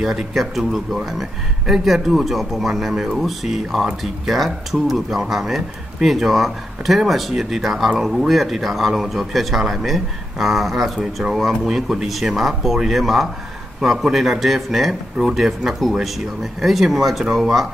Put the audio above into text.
CRD cap 2လို့ပြောလိုက်မယ်။အဲ့ဒီ cap 2ကိုကျွန်တော်အပေါ်မှာနာမည်ကို CRD cap 2လို့ပြောင်းထားမယ်။ပြီးရင်ကျွန်တော်အထဲထဲမှာရှိတဲ့ data အားလုံး row ရဲ့ data အားလုံးကိုကျွန်တော်ဖြတ်ချလိုက်မယ်။အဲ့ဒါဆိုရင်ကျွန်တော်ကမူရင်း condition မှာ body ထဲမှာဟို container div နဲ့ row div နှစ်ခုပဲရှိတော့မယ်။အဲ့ဒီအချိန်မှာကျွန်တော်က